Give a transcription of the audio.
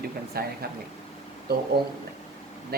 ดูกันไซนะครับเนี่ย ตัวองค์